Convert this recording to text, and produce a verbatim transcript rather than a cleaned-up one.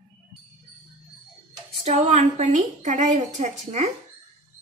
Stove on பண்ணி கடாய் வச்சாச்சுங்க.